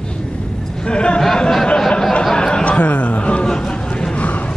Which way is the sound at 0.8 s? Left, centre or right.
Left.